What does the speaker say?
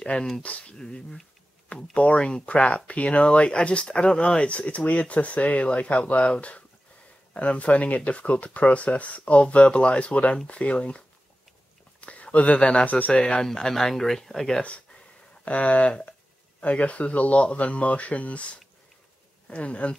And boring crap, you know, like, I don't know, it's weird to say, like, out loud, and I'm finding it difficult to process or verbalize what I'm feeling. Other than, as I say, I'm angry, I guess. I guess there's a lot of emotions and